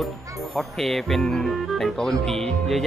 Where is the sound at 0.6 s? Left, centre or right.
Centre.